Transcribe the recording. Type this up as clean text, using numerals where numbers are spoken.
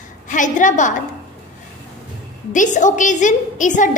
Hyderabad. This occasion is a